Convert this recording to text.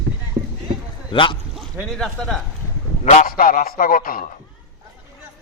ফেনীর রাস্তাটা। রাস্তা কত দূর?